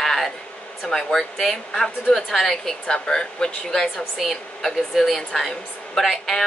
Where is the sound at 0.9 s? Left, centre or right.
Centre.